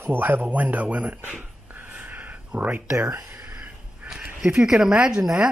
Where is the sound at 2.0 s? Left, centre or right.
Right.